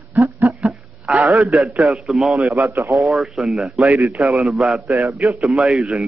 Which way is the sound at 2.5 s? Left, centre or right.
Right.